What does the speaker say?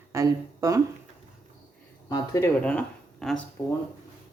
അല്പം മധുരം ഇടണം. ആ സ്പൂൺ.